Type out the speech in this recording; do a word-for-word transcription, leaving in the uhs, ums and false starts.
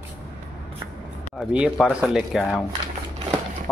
अभी ये पार्सल लेके आया हूँ।